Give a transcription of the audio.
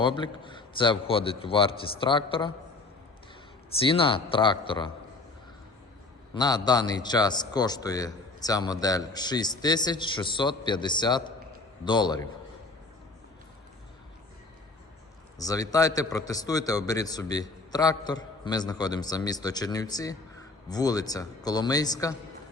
Облік. Це входить у вартість трактора. Ціна трактора на даний час коштує ця модель 6650 доларів. Завітайте, протестуйте, оберіть собі трактор. Ми знаходимося місто Чернівці, вулиця Коломийська.